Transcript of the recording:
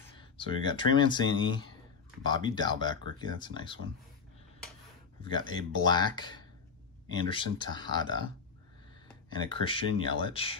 So we've got Trey Mancini, Bobby Dalbec rookie. That's a nice one. We've got a black Anderson Tejeda and a Christian Yelich.